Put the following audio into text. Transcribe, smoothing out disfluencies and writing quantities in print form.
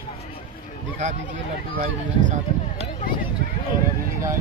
दिखा दीजिए, लड्डू भाई भी हैं साथ में। और अभी गाय।